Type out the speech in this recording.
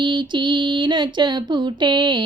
चीन च फुटे.